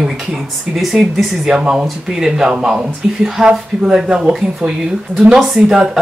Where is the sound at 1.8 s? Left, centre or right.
Centre.